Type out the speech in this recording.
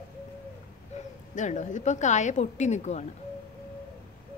ഇത് കണ്ടോ, ഇതിപ്പോൾ കായ പൊട്ടി നിൽക്കുവാണ്.